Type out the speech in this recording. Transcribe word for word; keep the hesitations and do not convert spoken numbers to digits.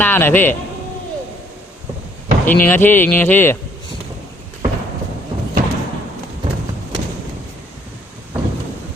น้าหน่อยพี่ อีกหนึ่งนาทีอีกหนึ่งนาที